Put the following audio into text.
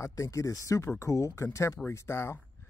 I think it is super cool, contemporary style.